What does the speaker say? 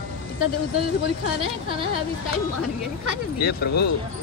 इतना देर उतना देर से बोली खाना है खाना है, अभी टाइम मार गया, खा जल्दी। ये प्रभु।